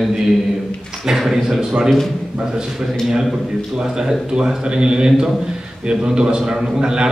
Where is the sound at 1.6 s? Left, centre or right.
Centre.